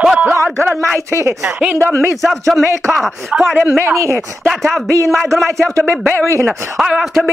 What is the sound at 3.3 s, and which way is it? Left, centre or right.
Speech, centre.